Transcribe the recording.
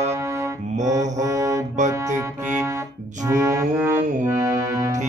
मोहब्बत की झूठी।